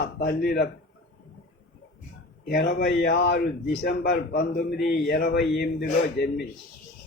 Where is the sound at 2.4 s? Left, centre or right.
Left.